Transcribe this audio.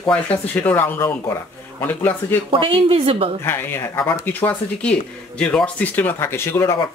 কয়েলটা আছে সেটাও রাউন্ড রাউন্ড করা। অনেকগুলো আছে যে ওটা ইনভিজিবল। হ্যাঁ হ্যাঁ, আবার কিছু আছে যে কি যে রড সিস্টেমে থাকে, সেগুলোর আবার।